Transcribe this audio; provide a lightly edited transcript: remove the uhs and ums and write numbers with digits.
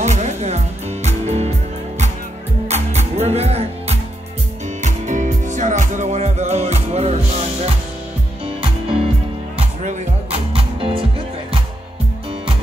All right now. We're back. Shout out to the one at the ugly sweater contest. It's really ugly. It's a good thing.